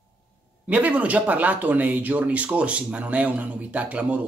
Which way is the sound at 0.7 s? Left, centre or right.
Right.